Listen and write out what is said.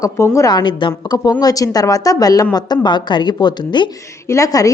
ఒక పొంగు రానిద్దాం. ఒక పొంగు వచ్చిన తర్వాత బెల్లం మొత్తం బాగా కరిగిపోతుంది. ఇలా కరిగి